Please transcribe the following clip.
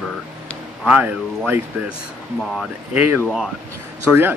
I like this mod a lot. So yeah,